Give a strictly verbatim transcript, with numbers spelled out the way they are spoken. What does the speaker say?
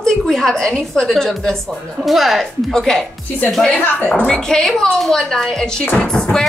Think we have any footage of this one though. What? Okay. She said, but it happened. We came home one night and she could swear.